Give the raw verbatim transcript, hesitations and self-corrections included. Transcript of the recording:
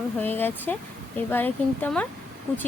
হয়ে গেছে। এবারে কিন্তু আমার কুচি।